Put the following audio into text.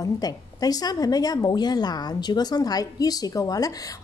定。第三係乜嘢？冇嘢攔住個身體，於是嘅話咧。